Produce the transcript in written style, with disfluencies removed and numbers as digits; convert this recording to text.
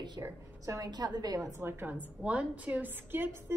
Here. So I'm going to count the valence electrons. 1, 2, skips the